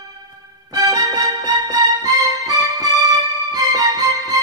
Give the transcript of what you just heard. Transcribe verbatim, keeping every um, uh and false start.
(no speech)